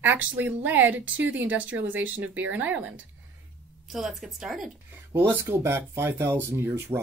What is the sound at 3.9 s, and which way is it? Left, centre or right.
Speech, centre.